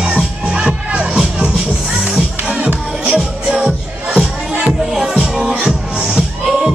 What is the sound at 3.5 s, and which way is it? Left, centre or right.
Music, centre.